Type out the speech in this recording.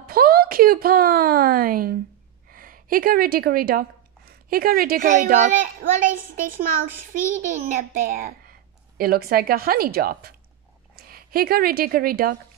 Porcupine. Hickory dickory dock. Hickory dickory dock. What is this mouse feeding the bear? It looks like a honey drop. Hickory dickory dock.